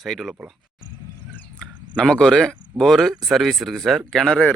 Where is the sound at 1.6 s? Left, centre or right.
Centre.